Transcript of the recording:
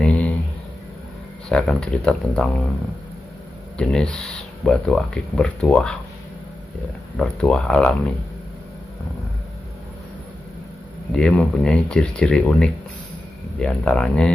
Ini saya akan cerita tentang jenis batu akik bertuah, ya, bertuah alami. Dia mempunyai ciri-ciri unik, diantaranya.